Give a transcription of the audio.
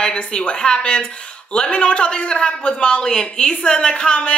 To see what happens. Let me know what y'all think is gonna happen with Molly and Issa in the comments.